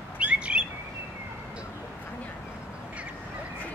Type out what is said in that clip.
아니, 아니.